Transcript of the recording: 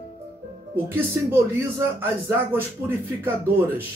O que simboliza as águas purificadoras?